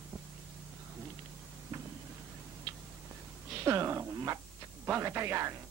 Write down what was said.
うん、まったくバカたりが。